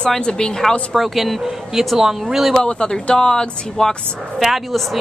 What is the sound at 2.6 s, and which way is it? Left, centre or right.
A woman's voice, centre.